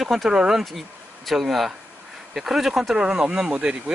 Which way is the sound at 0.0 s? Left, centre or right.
Centre.